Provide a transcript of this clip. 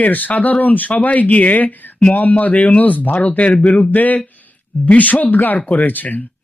সাধারণ সভায় গিয়ে মোহাম্মদ ইউনূস ভারতের বিরুদ্ধে বিষোদ্গার করেছেন।